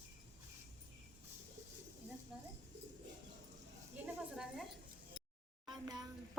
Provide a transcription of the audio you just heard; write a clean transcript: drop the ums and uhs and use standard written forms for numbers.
என்ன சொன்னாரு? என்னப்பா சொன்னாங்க?